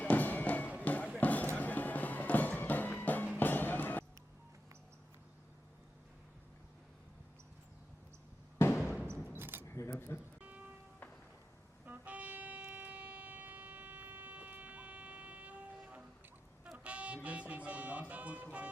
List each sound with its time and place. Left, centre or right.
0.0 s music: left
0.8 s a sound: left
1.2 s music: left
8.5 s a sound: left
9.3 s a sound: right
9.6 s camera: left
9.9 s music: left
11.9 s music: right
16.7 s music: right